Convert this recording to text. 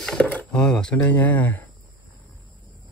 Thôi vào xuống đây nha.